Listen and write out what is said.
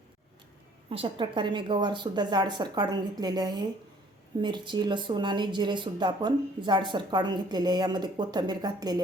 अशा प्रकारे मी गवारसुद्धा जाडसर काढून घेतलेले आहे. मिरची, लसूण आणि जिरेसुद्धा आपण जाडसर काढून घेतलेले आहे. यामध्ये कोथिंबीर घातलेली.